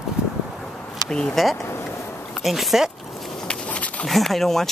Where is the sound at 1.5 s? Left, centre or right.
Left.